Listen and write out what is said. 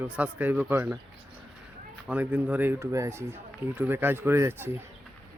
সাবস্ক্রাইবও করে না। অনেকদিন ধরে ইউটিউবে আছি, ইউটিউবে কাজ করে যাচ্ছি।